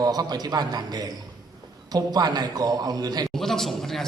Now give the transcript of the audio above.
เข้าไปที่บ้านนางแดง พบว่านายกเอาเงินให้ผมก็ต้องส่งพนักงาน